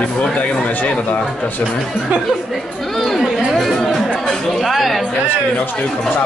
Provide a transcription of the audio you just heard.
Vi må håbe, der ikke er nogen asiater, der ser med. Nej. Ellers skal de nok skrive kommentar.